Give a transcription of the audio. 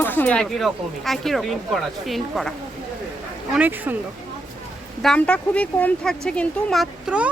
একই রকমই, একই রকম প্রিন্ট করা, প্রিন্ট করা, অনেক সুন্দর। দামটা খুবই কম থাকছে কিন্তু, মাত্র।